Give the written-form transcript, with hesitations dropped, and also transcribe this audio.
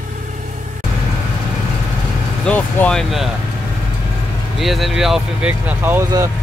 So, Freunde, wir sind wieder auf dem Weg nach Hause.